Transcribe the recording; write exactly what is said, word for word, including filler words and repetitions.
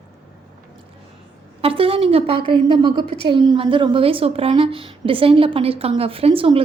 அடுத்ததாக நீங்கள் பார்க்குற இந்த முகப்பு செயின் வந்து ரொம்பவே சூப்பரான டிசைனில் பண்ணியிருக்காங்க ஃப்ரெண்ட்ஸ். உங்களுக்கு.